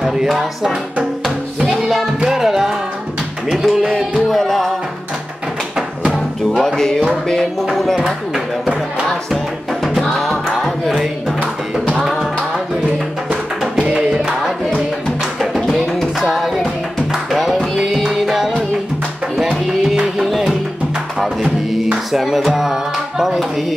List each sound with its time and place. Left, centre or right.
0.0 s music: centre
0.3 s music: centre
2.1 s music: centre
4.3 s music: centre
6.1 s music: centre
7.7 s a sound: centre
10.2 s music: centre
13.8 s music: right
15.5 s music: centre
20.2 s music: centre
22.1 s speech: centre